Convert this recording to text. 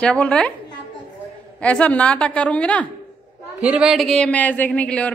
क्या बोल रहे? ऐसा नाटक करूंगी ना, फिर बैठ गए मैच देखने के लिए। और।